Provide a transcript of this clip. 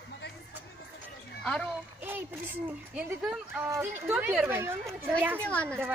Ару. Эй, подожди. Енді кім? Кто первый? Давайте Милана. Давай.